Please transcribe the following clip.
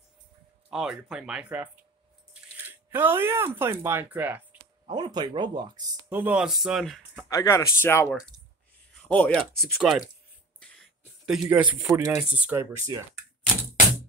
Oh, you're playing Minecraft? Hell yeah, I'm playing Minecraft. I want to play Roblox. Hold on, son. I got a shower. Oh, yeah, subscribe. Thank you guys for 49 subscribers. Yeah.